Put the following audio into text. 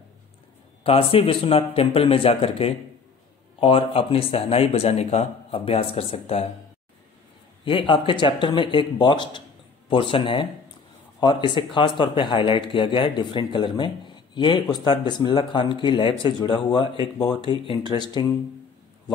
Kashi Vishwanath temple में जाकर के और अपनी शहनाई बजाने का अभ्यास कर सकता है। ये आपके चैप्टर में एक बॉक्स्ड पोर्शन है और इसे खास तौर पे हाईलाइट किया गया है डिफरेंट कलर में। ये उस्ताद बिस्मिल्लाह खान की लाइफ से जुड़ा हुआ एक बहुत ही इंटरेस्टिंग।